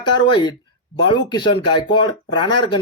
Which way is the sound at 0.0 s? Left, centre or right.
Centre.